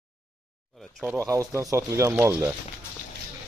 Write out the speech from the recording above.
Mana Chorva House'dan sotilgan mollar.